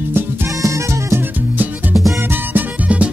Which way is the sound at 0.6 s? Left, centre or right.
Right.